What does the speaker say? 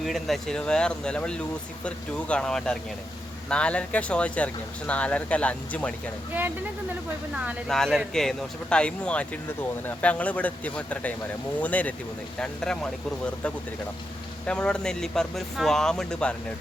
വീട് എന്താ വെച്ചാൽ വേറെ ഒന്നുമല്ല, നമ്മൾ ലൂസിഫർ 2 കാണാൻ വേണ്ടി ഇറങ്ങിയാണ്. 4:30 ഷോ വെച്ച് ഇറങ്ങിയത്. പക്ഷെ 4:30 5 മണിക്കാണ്. ഏട്ടനൊക്കെ ഇന്നലെ പോയപ്പോ 4:30 4:30 ആയിരുന്നു. പക്ഷെ ഇപ്പോൾ ടൈം മാറ്റിയിട്ടുണ്ട് തോന്നുന്നത്. അപ്പോൾ ഞങ്ങൾ ഇവിടെ എത്തിയപ്പോൾ എത്ര ടൈം അറിയാം? 3:30 എത്തി പോകുന്നത്. 2.5 മണിക്കൂർ വെറുതെ കുത്തിരിക്കണം. അപ്പോൾ നമ്മളിവിടെ നെല്ലിപ്പറമ്പ് ഒരു ഫാം ഉണ്ട് പറഞ്ഞു.